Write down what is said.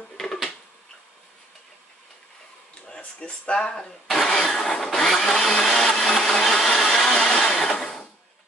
Let's get started.